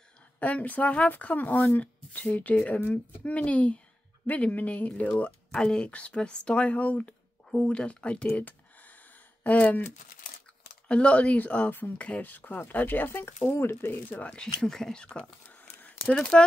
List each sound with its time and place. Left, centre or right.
0.4 s speech: left
1.1 s speech: left
4.3 s speech: left
5.5 s speech: centre
5.9 s speech: left
8.4 s a sound: left
9.4 s speech: left
10.9 s speech: left
13.6 s speech: left
14.3 s speech: centre
16.2 s speech: left